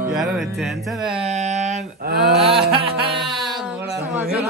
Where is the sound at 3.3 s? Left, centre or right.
Centre.